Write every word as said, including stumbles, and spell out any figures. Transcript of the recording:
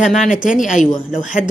معنى تاني؟ أيوه، لو حد.